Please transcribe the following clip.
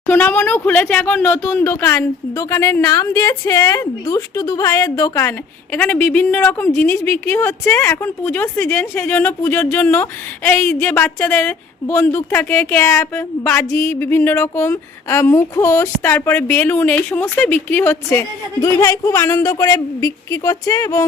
সোনামনু খুলেছে এখন নতুন দোকান। দোকানের নাম দিয়েছে দুষ্টু দুভাইয়ের দোকান। এখানে বিভিন্ন রকম জিনিস বিক্রি হচ্ছে। এখন পুজোর সিজন, সেই জন্য পুজোর জন্য এই যে বাচ্চাদের বন্দুক থাকে, ক্যাপ, বাজি, বিভিন্ন রকম মুখোশ, তারপরে বেলুন, এই সমস্তই বিক্রি হচ্ছে। দুই ভাই খুব আনন্দ করে বিক্রি করছে এবং।